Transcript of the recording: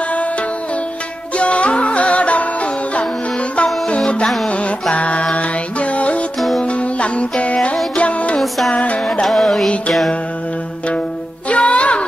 Gió đông lạnh bóng trăng tà, nhớ thương lạnh kẻ vắng xa đợi chờ. Gió.